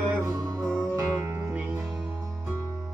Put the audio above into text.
Me.